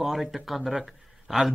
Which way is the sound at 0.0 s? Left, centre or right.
Centre.